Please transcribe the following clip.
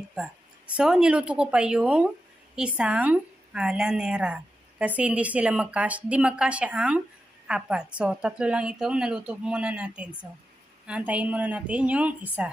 Pa. So, niluto ko pa yung isang llanera. Kasi hindi sila magkasya ang apat. So, tatlo lang itong naluto muna natin. So, antayin muna natin yung isa.